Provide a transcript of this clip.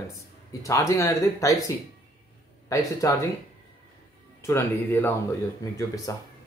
ఈ ఛార్జింగ్ అనేది type C charging. చూడండి ఇది ఎలా ఉందో మీకు చూపిస్తా.